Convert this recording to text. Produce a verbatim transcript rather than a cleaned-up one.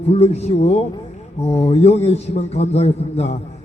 불러주시고 어, 이용해 주시면 감사하겠습니다.